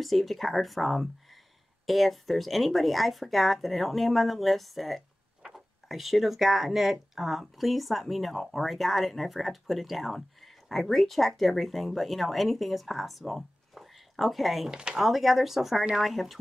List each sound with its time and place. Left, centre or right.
0.0 s speech: centre
14.7 s speech: centre
15.0 s speech: centre